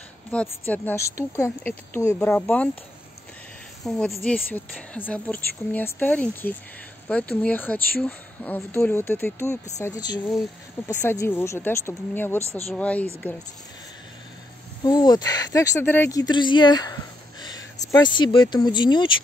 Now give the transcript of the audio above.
21 штука. Это туя Брабант. Вот здесь вот заборчик у меня старенький, поэтому я хочу вдоль вот этой туи посадить живую, ну, посадила уже, да, чтобы у меня выросла живая изгородь. Вот, так что, дорогие друзья, спасибо этому денечку.